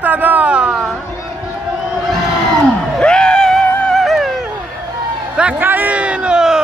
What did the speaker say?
Tá caindo!